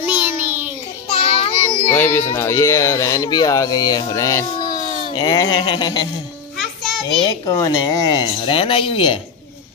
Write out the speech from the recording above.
कोई भी सुनाओ। ये हुरैन भी आ गई है। हुरैन ये कौन है? हुरैन आई हुई है।